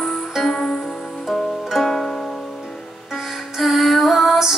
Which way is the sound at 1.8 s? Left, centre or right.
Centre.